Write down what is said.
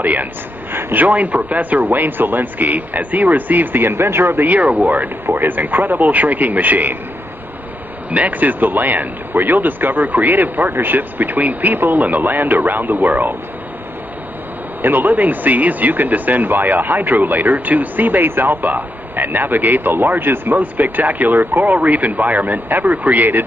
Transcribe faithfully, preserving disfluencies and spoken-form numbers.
Audience. Join Professor Wayne Szalinski as he receives the Inventor of the Year Award for his incredible shrinking machine. Next is the land, where you'll discover creative partnerships between people and the land around the world. In the living seas, you can descend via hydrolator to Seabase Alpha and navigate the largest, most spectacular coral reef environment ever created.